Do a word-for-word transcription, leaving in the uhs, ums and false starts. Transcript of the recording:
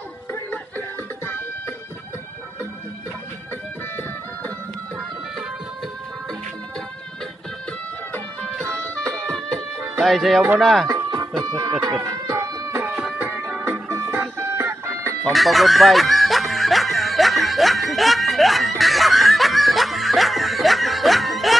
Tay, sayaw mo na. Pampa-good vibes.